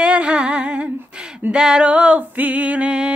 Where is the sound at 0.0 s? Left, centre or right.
Centre.